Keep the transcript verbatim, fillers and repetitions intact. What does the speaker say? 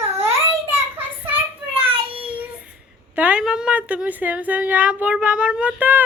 এই দেখো সারপ্রাইজ। তাই মাম্মা, তুমি সেম সেম জামা পরবে আমার মতো?